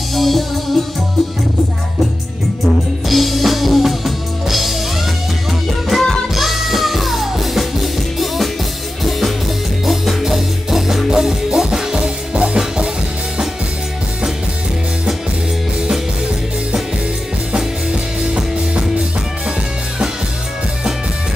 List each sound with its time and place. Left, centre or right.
0.1 s music: centre
3.1 s music: centre
9.8 s music: centre
17.6 s music: centre